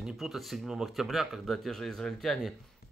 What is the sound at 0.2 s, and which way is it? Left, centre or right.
Speech, centre.